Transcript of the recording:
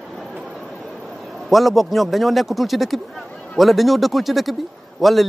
Wala boog ñoom dañoo nekkatul ci dëkk bi, wala dañoo dëkkul ci dëkk bi, wala.